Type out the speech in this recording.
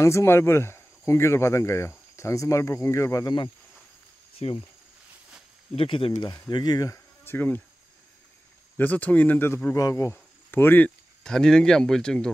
장수말벌 공격을 받은 거예요. 장수말벌 공격을 받으면 지금 이렇게 됩니다. 여기 지금 6통이 있는데도 불구하고 벌이 다니는 게 안 보일 정도로.